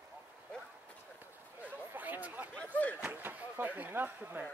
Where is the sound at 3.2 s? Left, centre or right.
Right.